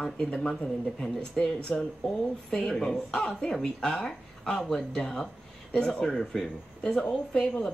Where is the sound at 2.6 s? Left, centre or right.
Centre.